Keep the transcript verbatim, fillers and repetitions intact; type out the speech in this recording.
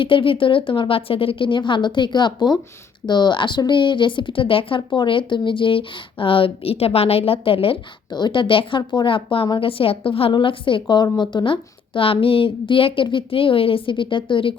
শীতের ভিতরে তোমার বাচ্চাদেরকে নিয়ে ভালো থেকো আপু। তো আসলে রেসিপিটা দেখার পরে তুমি যে এটা বানাইলা তেলের, তো ওইটা দেখার পরে আপু আমার কাছে এত ভালো লাগছে কর মতো না। তো আমি দুই একের ভিতরেই ওই রেসিপিটা তৈরি।